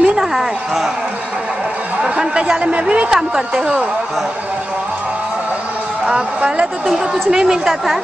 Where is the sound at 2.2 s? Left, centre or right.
Right.